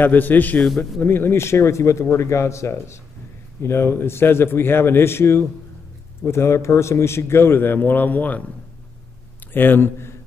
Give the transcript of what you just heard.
Have this issue, but let me share with you what the Word of God says. You know, it says if we have an issue with another person, we should go to them one-on-one. And